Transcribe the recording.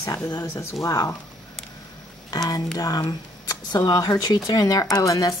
Out of those as well. And so all her treats are in there. Oh, and this